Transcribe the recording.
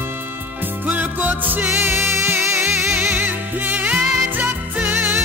불꽃이 비에 젖듯.